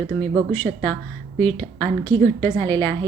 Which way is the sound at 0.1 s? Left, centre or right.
Centre.